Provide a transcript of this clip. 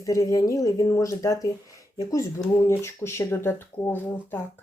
Здерев'янілий, він може дати якусь брунячку ще додаткову. Так.